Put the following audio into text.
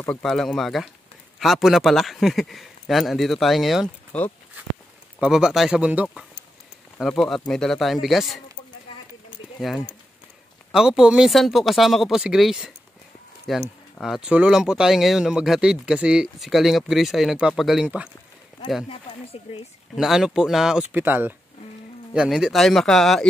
Pagpalang umaga. Hapon na pala. Yan, andito tayo ngayon. Hop. Pababa tayo sa bundok. Ano po, at may dala tayong bigas. Yan. Ako po, minsan po kasama ko po si Grace. Yan. At solo lang po tayo ngayon na maghatid kasi si Kalingap Grace ay nagpapagaling pa. Yan. Napano si Grace? Na ano po, na ospital. Yan, hindi tayo maka